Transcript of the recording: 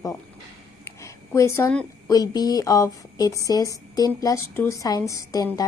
Question will be of HS 10+2 science standard.